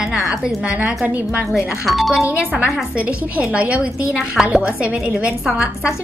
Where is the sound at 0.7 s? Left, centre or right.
Right.